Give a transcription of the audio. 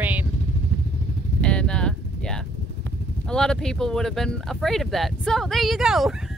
Rain. And yeah, a lot of people would have been afraid of that. So there you go.